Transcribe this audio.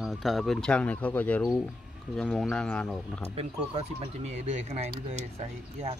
ถ้าเป็นช่างเนี่ยเขาก็จะรู้ก็จะมองหน้างานออกนะครับ เป็นโค90มันจะมีไอเดือยข้างในนี่เลยใส่ยาก